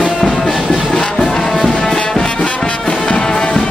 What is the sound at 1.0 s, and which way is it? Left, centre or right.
Music, left.